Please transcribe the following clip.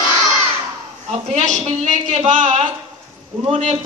अपयश मिलने के बाद उन्होंने।